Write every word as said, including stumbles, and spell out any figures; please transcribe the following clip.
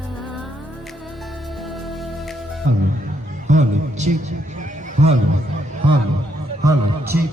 Hello, hello, check. Hello, hello, hello, check.